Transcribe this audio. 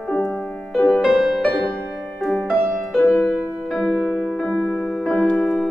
(no speech)